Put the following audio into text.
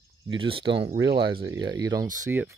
You just don't realize it yet. You don't see it.